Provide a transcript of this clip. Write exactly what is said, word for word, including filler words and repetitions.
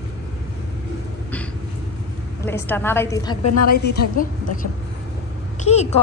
লেজটা নাড়াইতেই থাকবে, নাড়াইতেই থাকবে। দেখেন কি।